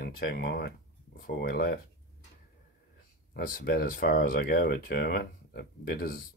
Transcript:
In Chiang Mai before we left. That's about as far as I go with German. A bit as